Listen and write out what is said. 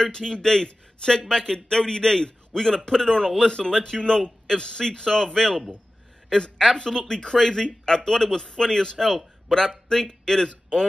13 days. Check back in 30 days. We're going to put it on a list and let you know if seats are available. It's absolutely crazy. I thought it was funny as hell, but I think it is on.